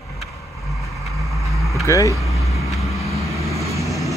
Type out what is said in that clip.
Ok.